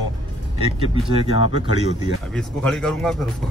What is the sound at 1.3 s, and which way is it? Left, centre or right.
Speech, left.